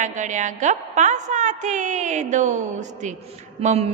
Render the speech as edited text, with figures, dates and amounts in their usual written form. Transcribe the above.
ગળ્યા ગપ્પા સાથે દોસ્તી. મમ્મી.